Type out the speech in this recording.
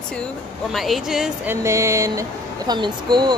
Or my ages, and then if I'm in school.